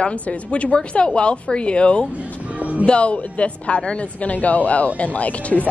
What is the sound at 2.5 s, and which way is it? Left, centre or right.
Music, right.